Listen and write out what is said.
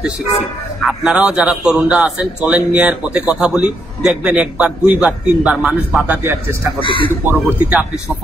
শিখছি। আপনারাও যারা তরুণরা আছেন, চলেন ন্যায়ের পথে কথা বলি, দেখবেন একবার, দুইবার, তিনবার মানুষ বাধা দেওয়ার চেষ্টা করবে, কিন্তু পরবর্তীতে আপনি সফল।